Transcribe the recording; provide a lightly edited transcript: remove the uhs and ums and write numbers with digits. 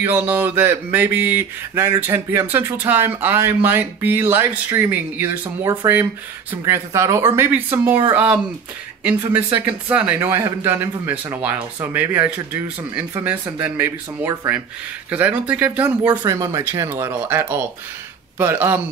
You all know that maybe 9 or 10 p.m. Central Time, I might be live streaming either some Warframe, some Grand Theft Auto, or maybe some more Infamous Second Son. I know I haven't done Infamous in a while, so maybe I should do some Infamous and then maybe some Warframe, because I don't think I've done Warframe on my channel at all. But,